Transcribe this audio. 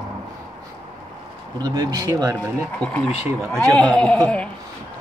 Burada böyle bir şey var böyle. Kokulu bir şey var. Acaba bu.